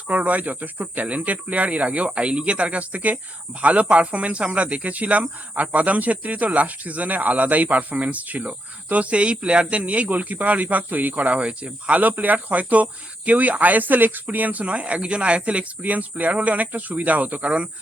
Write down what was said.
রয় যথেষ্ট talented player, এর আগেও আই লিগে তার কাছ থেকে ভালো পারফরমেন্স আমরা দেখেছিলাম। আর পদম ছেত্রী তো লাস্ট সিজনে আলাদাই পারফরমেন্স ছিল। তো সেই প্লেয়ারদের নিয়েই গোলকিপার বিভাগ তৈরি করা হয়েছে। ভালো প্লেয়ার হয়তো কেউই আইএসএল এক্সপিরিয়েন্স নয়, একজন ISL experience player হলে অনেকটা সুবিধা হতো, কারণ